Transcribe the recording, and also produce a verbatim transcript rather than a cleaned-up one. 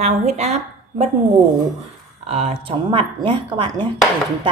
Cao huyết áp, mất ngủ, uh, chóng mặt nhé các bạn nhé. Thì chúng ta.